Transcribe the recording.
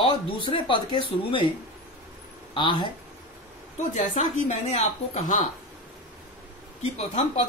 और दूसरे पद के शुरू में आ है। तो जैसा कि मैंने आपको कहा कि प्रथम पद।